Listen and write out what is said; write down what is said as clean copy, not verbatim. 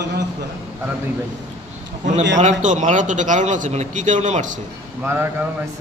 তারা দুই ভাই। মানে মারার তো একটা কারণ আছে, মানে কি কারণে মারছে? মারার কারণ হচ্ছে।